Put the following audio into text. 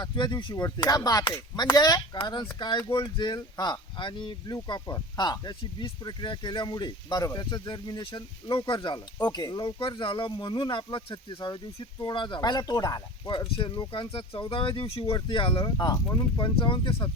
सातव्या दिवशी वरती आलं. क्या बात आहे, म्हणजे कारण sky gold gel आणि ब्ल्यू कॉपर याची बीज प्रक्रिया केल्यामुळे त्याचं जर्मिनेशन लवकर झालं. लवकर झालं म्हणून आपला 36व्या दिवशी तोडा झाला. पहिला तोडा आला. लोकांचा 14व्या दिवशी वरती आलं म्हणून 55 ते